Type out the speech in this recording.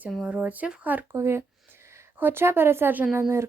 Році в Харкові. Хоча пересаджена нирка.